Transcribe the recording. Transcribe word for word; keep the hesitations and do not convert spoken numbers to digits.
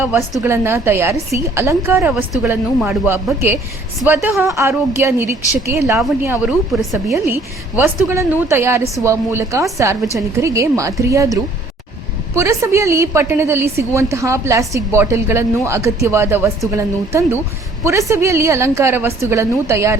ವಸ್ತುಗಳನ್ನು ತಯಾರಿಸಿ ಅಲಂಕಾರ ವಸ್ತುಗಳನ್ನು ಮಾಡುವ ಬಗ್ಗೆ ಸ್ವತಃ ಆರೋಗ್ಯ ನಿರೀಕ್ಷಕೆ ಲಾವಣ್ಯ ಅವರು ಪುರಸಭೆಯಲ್ಲಿ ವಸ್ತುಗಳನ್ನು ತಯಾರಿಸುವ ಮೂಲಕ ಸಾರ್ವಜನಿಕರಿಗೆ ಮಾದರಿಯಾದರು. ಪುರಸಭೆಯಲ್ಲಿ ಪಟ್ಟಣದಲ್ಲಿ ಸಿಗುವಂತಹ ಪ್ಲಾಸ್ಟಿಕ್ ಬಾಟಲ್ಗಳನ್ನು, ಅಗತ್ಯವಾದ ವಸ್ತುಗಳನ್ನು ತಂದು ಪುರಸಭೆಯಲ್ಲಿ ಅಲಂಕಾರ ವಸ್ತುಗಳನ್ನು ತಯಾರಿಸಿ.